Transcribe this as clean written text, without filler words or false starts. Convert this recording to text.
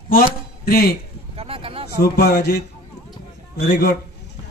4-3. Super Ajith, very good.